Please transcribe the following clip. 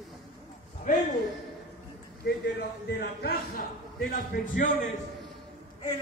Sabemos que de la caja de las pensiones.